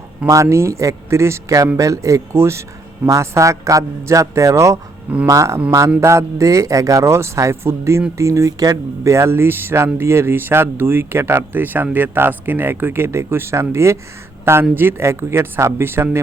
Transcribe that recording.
মানি 31, Campbell 21, Masakadza 13, মান্দাদে 11, Saifuddin 3 wicket 42 run দিয়ে, Rishad 2 wicket 38 run দিয়ে, Taskin 1 wicket 21 run দিয়ে, তানজিদ 1 উইকেট 26 রান দিয়ে।